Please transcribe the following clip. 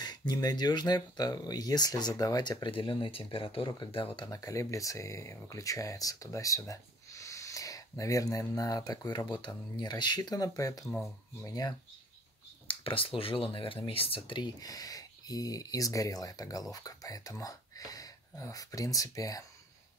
Ненадежная, если задавать определенную температуру, когда вот она колеблется и выключается туда-сюда. Наверное, на такую работу она не рассчитана, поэтому у меня прослужила, наверное, месяца 3 и сгорела эта головка. Поэтому, в принципе,